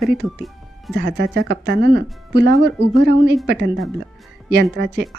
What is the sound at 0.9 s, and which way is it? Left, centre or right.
Speech, right.